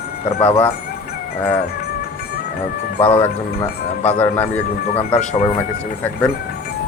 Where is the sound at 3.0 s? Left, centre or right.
Centre.